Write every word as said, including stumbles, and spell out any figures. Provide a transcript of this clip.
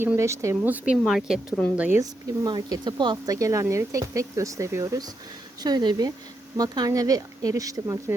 yirmi beş Temmuz BİM Market turundayız. BİM Market'e bu hafta gelenleri tek tek gösteriyoruz. Şöyle bir makarna ve erişte makinesi.